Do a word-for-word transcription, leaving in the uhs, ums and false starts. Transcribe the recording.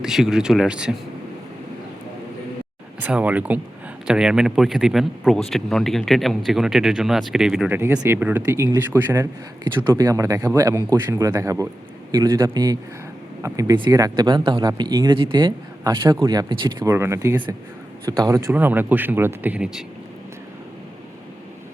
শীঘ্রই চলে আসছে। আসসালামু আলাইকুম। যারা এয়ারম্যানের পরীক্ষা দিবেন, propose trade, non technical trade এবং যে কোনো ট্রেডের জন্য আজকের এই ভিডিওটা, ঠিক আছে? এই ভিডিওটাতে ইংলিশ কোয়েশ্চেনের কিছু টপিক আমরা দেখাবো এবং কোয়েশ্চেনগুলো দেখাবো। এগুলো যদি আপনি আপনি বেসিকে রাখতে পারেন, তাহলে আপনি ইংরেজিতে আশা করি আপনি ছিটকে পড়বেন না, ঠিক আছে? সো তাহলে চলুন, আমরা কোয়েশ্চেনগুলোতে দেখে নিচ্ছি।